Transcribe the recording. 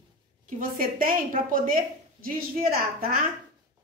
Que você tem pra poder desvirar, tá?